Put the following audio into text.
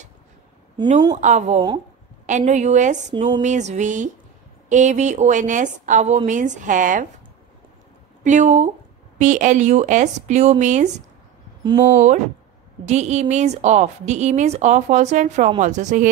Nous avons, N-O-U-S, nous means we, A-V-O-N-S, avons means have, plus, P-L-U-S, plus means more, D-E means off, D-E means off also and from also. So here